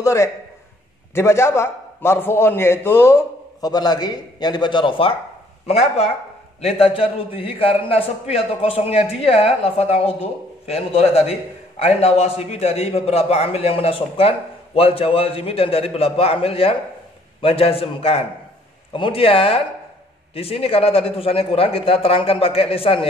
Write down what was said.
Mudhari. Dibaca apa? Marfu'un, yaitu khabar lagi yang dibaca rafa. Mengapa? Litajarrudihi, karena sepi atau kosongnya dia lafaz a'udzu fi'il mudhari tadi, ain nawasibi, dari beberapa amil yang menasobkan, wal jawazimi, dan dari beberapa amil yang menjazmkan. Kemudian di sini karena tadi tulisannya kurang, kita terangkan pakai lisan.